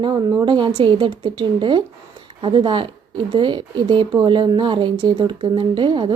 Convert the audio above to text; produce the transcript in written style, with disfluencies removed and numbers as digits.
ഒന്നുകൂടെ ഞാൻ ചെയ്തെടുത്തിട്ടുണ്ട്. അത് ഇത് ഇതേപോലെ ഒന്ന് അറേഞ്ച് ചെയ്ത് കൊടുക്കുന്നുണ്ട്. അത്.